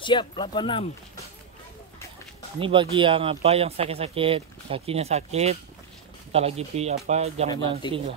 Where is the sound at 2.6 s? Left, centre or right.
Centre.